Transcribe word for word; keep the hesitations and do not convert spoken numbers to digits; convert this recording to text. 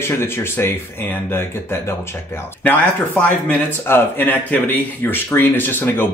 Sure that you're safe and uh, get that double checked out. Now, after five minutes of inactivity, your screen is just gonna go